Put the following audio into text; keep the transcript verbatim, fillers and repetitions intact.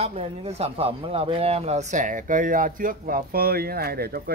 Lên những cái sản phẩm là bên em là xẻ cây trước và phơi như thế này để cho cây.